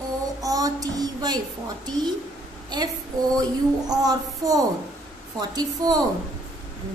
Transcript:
O R T Y 40, F O U R 4, 44.